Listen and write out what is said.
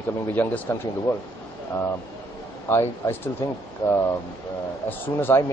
Becoming the youngest country in the world. I still think as soon as I